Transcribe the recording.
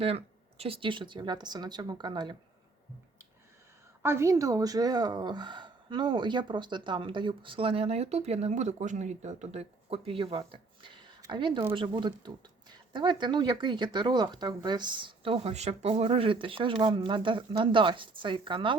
Частіше з'являтися на цьому каналі. А відео вже, ну, я просто там даю посилання на YouTube, я не буду кожне відео туди копіювати. А відео вже будуть тут. Давайте, ну, який я таролог, так без того, щоб поворожити, що ж вам надасть цей канал.